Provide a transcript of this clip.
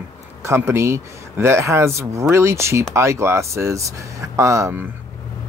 Company that has really cheap eyeglasses.